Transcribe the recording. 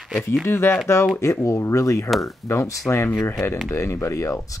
If you do that, though, it will really hurt. Don't slam your head into anybody else.